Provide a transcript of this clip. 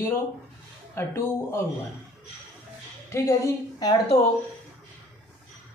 0 और 2 और 1। ठीक है जी। ऐड तो।